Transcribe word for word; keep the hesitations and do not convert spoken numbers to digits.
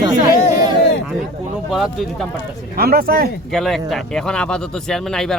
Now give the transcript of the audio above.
আমি কোনো বরাদ্দ দিতাম পারতাছি না। আমরা চাই গেল একটা, এখন আপাতত চেয়ারম্যান আইবার।